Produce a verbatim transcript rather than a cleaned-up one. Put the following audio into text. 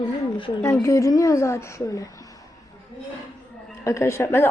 Değil mi? Şöyle. Yani görünüyor zaten. Şöyle. Arkadaşlar ben de.